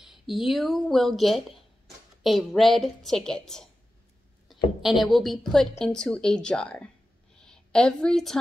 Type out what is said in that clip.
You will get a red ticket and it will be put into a jar. Every